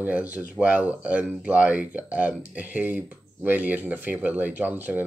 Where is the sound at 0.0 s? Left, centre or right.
Right.